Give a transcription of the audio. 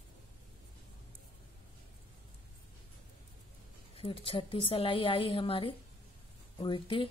फिर छठी सिलाई आई हमारी उल्टी।